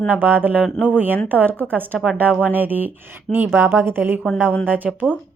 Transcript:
బాధలో నువ్వు ఎంతవరకు కష్టపడ్డావు అనేది నీ బాబాకి తెలియకుండా ఉందా చెప్పు.